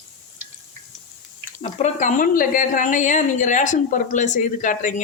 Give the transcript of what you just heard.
அப்புறம் கமெண்டில் கேட்குறாங்க, ஏன் நீங்கள் ரேஷன் பருப்பில் செய்து காட்டுறீங்க?